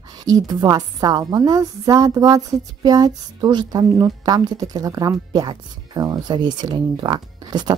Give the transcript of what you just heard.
И два салмона за 25, тоже там, ну, там где-то килограмм 5 завесили они два.